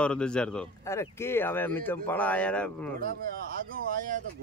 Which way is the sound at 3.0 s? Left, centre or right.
Right.